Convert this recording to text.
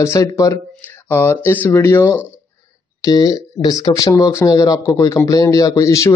Website पर। और इस वीडियो के डिस्क्रिप्शन बॉक्स में अगर आपको कोई कंप्लेंट या कोई इशू।